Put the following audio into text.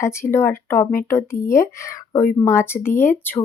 ছিল আর টমেটো দিয়ে ওই মাছ দিয়ে।